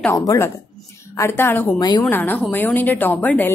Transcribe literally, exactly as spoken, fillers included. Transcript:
Tomb ഉള്ളത്. അടുത്ത ആള് ഹുമയൂൺ ആണ്. ഹുമയൂണിന്റെ ടോംബ്.